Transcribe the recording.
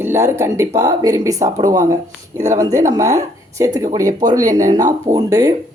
எல்லோரும் கண்டிப்பாக விரும்பி சாப்பிடுவாங்க. இதில் வந்து நம்ம சேர்த்துக்கக்கூடிய பொருள் என்னென்னா பூண்டு.